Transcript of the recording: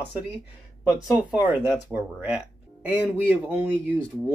But so far, that's where we're at. And we have only used